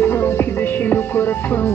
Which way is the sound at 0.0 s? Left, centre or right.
Left.